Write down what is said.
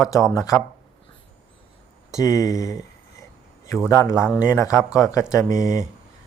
จอมนะครับ ที่ อยู่ด้านหลังนี้นะครับ ก็จะมี